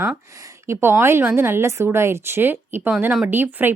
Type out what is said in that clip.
இப்போ ஆயில் வந்து நல்லா சூடாயிருச்சு. இப்போ வந்து நம்ம டீப் ஃப்ரை.